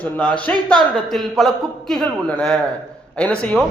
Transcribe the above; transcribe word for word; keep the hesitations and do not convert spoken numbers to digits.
சொன்னா, ஷைத்தானிடத்தில் பல குக்கிகள் உள்ளன. என்ன செய்யும்?